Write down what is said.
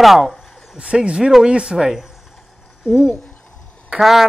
Moral, vocês viram isso, velho? O cara.